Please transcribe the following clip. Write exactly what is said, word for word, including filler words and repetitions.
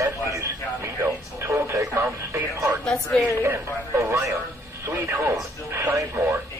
Estes, Mito, Toltec Mountain State Park, That's very East End, Orion, Sweet Home, Sizemore.